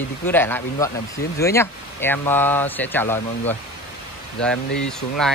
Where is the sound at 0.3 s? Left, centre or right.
Centre.